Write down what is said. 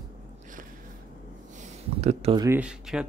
Тут тоже есть чат.